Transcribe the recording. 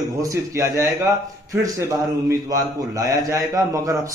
घोषित किया जाएगा, फिर से बाहरी उम्मीदवार को लाया जाएगा, मगर अब।